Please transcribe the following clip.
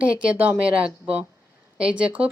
ঢেকে দমে রাখবো। এই যে খুব।